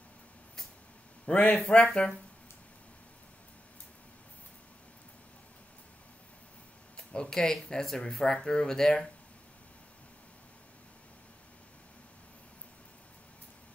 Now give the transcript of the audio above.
Refractor. Okay, that's a refractor over there.